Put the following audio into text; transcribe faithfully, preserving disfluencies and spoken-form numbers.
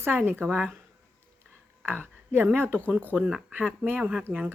ชายนี่ก็ว่า อ่าเลี้ยงแมวตัวขนๆน่ะฮักแมวฮักหยัง